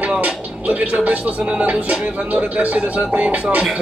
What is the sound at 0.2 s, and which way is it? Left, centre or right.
Music, right.